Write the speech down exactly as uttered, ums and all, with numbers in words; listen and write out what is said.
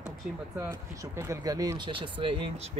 פוגשים בצד, חישוקי גלגלים, שש עשרה אינץ'.